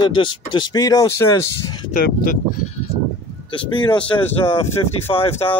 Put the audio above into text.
The speedo says the speedo says 55,000.